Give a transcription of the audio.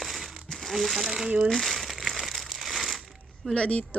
Saan nakalagay yun? Wala dito.